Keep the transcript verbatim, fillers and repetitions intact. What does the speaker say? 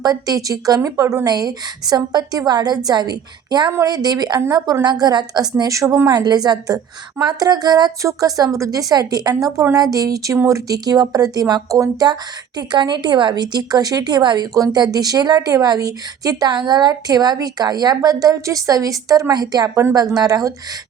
संपत्तीची कमी पडू नये, संपत्ती वाढत जावी, यामुळे देवी अन्नपूर्णा घरात असणे शुभ मानले जातं. मात्र घरात सुख समृद्धीसाठी अन्नपूर्णा देवीची मूर्ती किंवा प्रतिमा कोणत्या ठिकाणी ठेवावी, ती कशी ठेवावी, कोणत्या दिशेला ठेवावी, ती तांदळात ठेवावी का, याबद्दलची सविस्तर माहिती आपण बघणार आहोत.